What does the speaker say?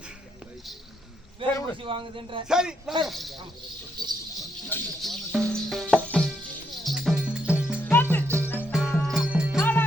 பேர் பூசி வாங்குதுன்ற. சரி.